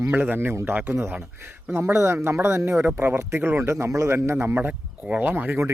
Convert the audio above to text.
നമ്മൾ തന്നെ ഉണ്ടാക്കുന്നതാണ്. നമ്മുടെ തന്നെ ഓരോ പ്രവർത്തികളുണ്ട്, നമ്മൾ തന്നെ നമ്മുടെ കുളമാക്കിക്കൊണ്ട്.